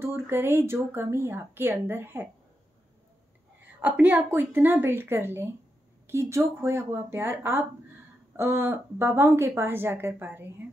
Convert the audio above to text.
दूर करें जो कमी आपके अंदर है। अपने आप को इतना बिल्ड कर लें कि जो खोया हुआ प्यार आप बाबाओं के पास जाकर पा रहे हैं।